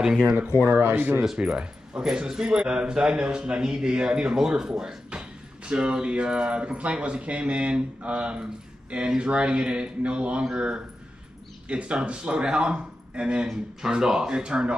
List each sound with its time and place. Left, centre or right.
0.7 s speech: right
1.4 s speech: centre
11.6 s speech: right